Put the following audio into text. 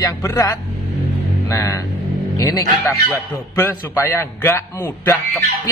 Yang berat. Nah, ini kita buat double supaya nggak mudah.